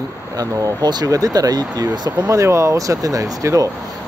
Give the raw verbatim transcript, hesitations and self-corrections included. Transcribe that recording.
あの報酬が出たらいいっていう、そこまではおっしゃってないですけど。